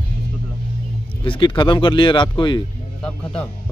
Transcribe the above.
Biscuit खत्म कर लिए रात को ही? सब खत्म।